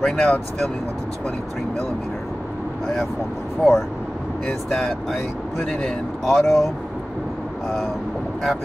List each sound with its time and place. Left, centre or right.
0.0 s speech: centre
3.6 s speech: centre